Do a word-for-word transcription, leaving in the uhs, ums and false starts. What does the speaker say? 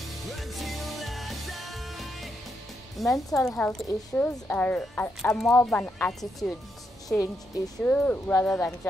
Mental health issues are, are, are more of an attitude change issue rather than just.